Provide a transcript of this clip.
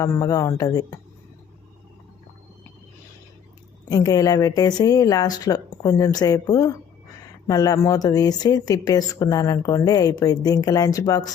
కమ్మగా ఉంటుంది. ఇంకా ఇలా పెట్టేసి లాస్ట్లో కొంచెం సేపు మళ్ళీ మూత తీసి తిప్పేసుకున్నాను అనుకోండి, అయిపోయిద్ది. ఇంకా లంచ్ బాక్స్.